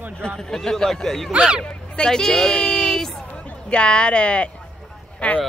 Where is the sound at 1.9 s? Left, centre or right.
Centre.